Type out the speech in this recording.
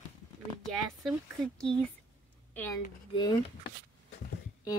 We got some cookies and then.